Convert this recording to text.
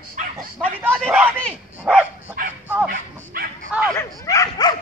Bobby, Bobby, Bobby! Up! Up!